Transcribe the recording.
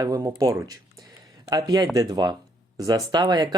Поруч. А5 Д2. Застава, яка